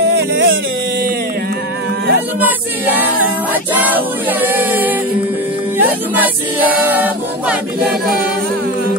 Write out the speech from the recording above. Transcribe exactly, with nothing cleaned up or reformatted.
Yesu Masia achauye. Yesu Masia Mungu wa milele.